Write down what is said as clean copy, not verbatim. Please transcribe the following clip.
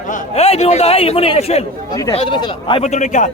এই বিমল দা, এই মনে এসেল। আয় 15 টাকা।